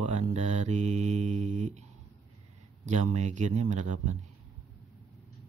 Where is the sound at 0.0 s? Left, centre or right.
Right.